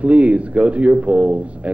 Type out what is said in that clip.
Please go to your polls and.